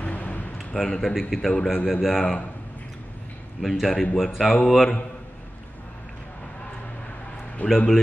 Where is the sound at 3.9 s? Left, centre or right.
Centre.